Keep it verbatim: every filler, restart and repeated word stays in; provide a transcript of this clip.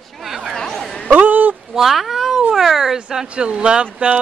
Ooh, flowers. Don't you love those?